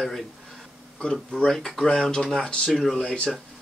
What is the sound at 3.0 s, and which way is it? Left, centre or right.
Speech, centre.